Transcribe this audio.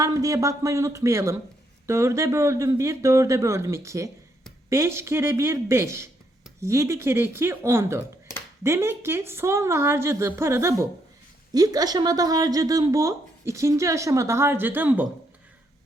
Mı diye bakmayı unutmayalım. 4'e böldüm 1, 4'e böldüm 2. 5 kere 1 5. 7 kere 2 14. Demek ki sonra harcadığı para da bu. İlk aşamada harcadığım bu. İkinci aşamada harcadığım bu.